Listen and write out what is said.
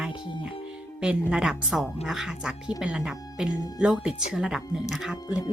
-19 เนี่ยเป็นระดับ 2 แล้วค่ะ จากที่เป็นโรคติดเชื้อระดับ 1 นะคะ